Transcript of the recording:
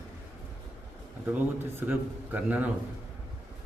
आता बघू, ते सगळं करणार आहोत.